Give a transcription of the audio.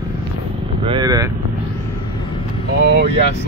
We made it. Oh yes.